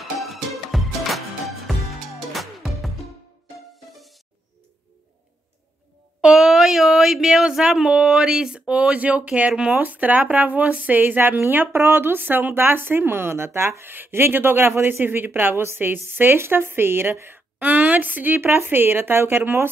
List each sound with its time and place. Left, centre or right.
0.2 s music: centre
3.9 s music: centre
6.2 s speech: centre
9.8 s speech: right